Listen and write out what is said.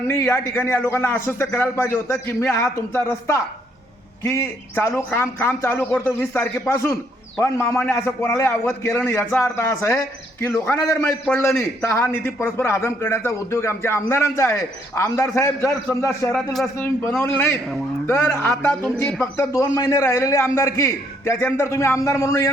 या ठिकाणी या लोकांना आश्वस्त करायला पाहिजे होतं की मी हा तुमचा रस्ता की चालू काम काम चालू करतो 20 तारखेपासून, पण मामाने असं कोणालाही अवगत केलं नाही. याचा अर्थ असा आहे की लोकांना जर माहीत पडलं नाही तर हा निधी परस्पर हजम करण्याचा उद्योग आमच्या आमदारांचा आहे. आमदार साहेब, जर समजा शहरातील रस्ते तुम्ही बनवले नाहीत तर आता तुमची फक्त 2 महिने राहिलेली आमदारकी, त्याच्यानंतर तुम्ही आमदार म्हणून येणार.